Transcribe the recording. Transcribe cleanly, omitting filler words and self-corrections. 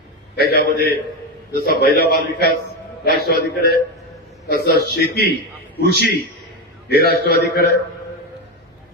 त्याच्यामध्ये जसा महिला बाल विकास राष्ट्रवादीकडे, तसं शेती, कृषी हे राष्ट्रवादीकडे.